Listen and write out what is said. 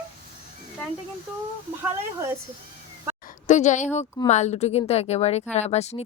প্যান্টটা কিন্তু ভালোই হয়েছে। তো যাই হোক, মাল দুটো কিন্তু একেবারে খারাপ আসেনি।